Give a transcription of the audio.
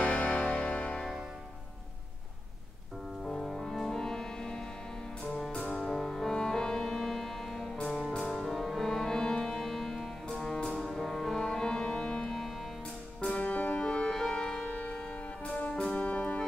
(no speech)